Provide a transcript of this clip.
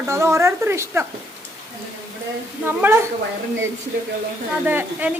കേട്ടോ, അത് ഓരോരുത്തരുടെ ഇഷ്ടം. നമ്മള് അതെ.